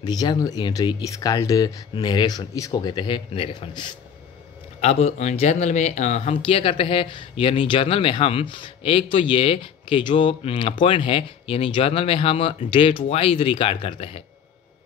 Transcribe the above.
The journal entry is called narration, इसको कहते हैं नरेशन। अब जर्नल में हम क्या करते हैं, यानी जर्नल में हम एक तो ये कि जो पॉइंट है, यानी जर्नल में हम date wise record करते हैं।